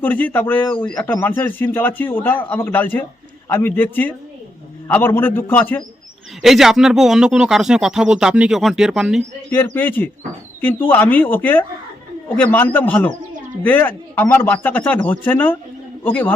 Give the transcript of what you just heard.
করেছি, তারপরে ওই একটা মানুষের সিম চালাচ্ছি, ওটা আমাকে ডালছে, আমি দেখছি, আবার মনে দুঃখ আছে। এই যে আপনার বউ অন্য কোনো কারোর সঙ্গে কথা বলতো, আপনি কি ওখানে টের পাননি? টের পেয়েছি, কিন্তু আমি ওকে ওকে মানতাম ভালো, দে আমার বাচ্চা কাচ্চা হচ্ছে না, ওকে ভালো।